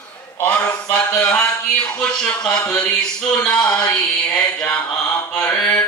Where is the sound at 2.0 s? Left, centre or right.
Centre.